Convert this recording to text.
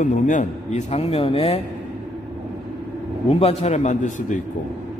놓으면 이 상면에 운반차를 만들 수도 있고.